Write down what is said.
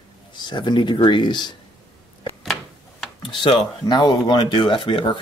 70 degrees. So now what we want to do after we have our